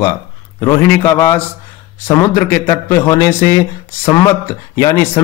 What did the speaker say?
रोहिणी का वास समुद्र के तट पर होने से सम्मत यानी।